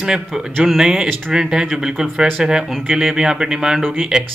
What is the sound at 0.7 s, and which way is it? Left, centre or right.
A man's voice, centre.